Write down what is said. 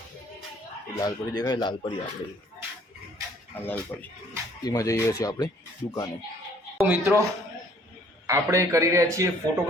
એ લાલપરી દેખાય, લાલપરી આપણે, આ લાલપરી, એમાં જઈએ છીએ આપણે દુકાને. મિત્રો, આપણે કરી રહ્યા છીએ ફોટો.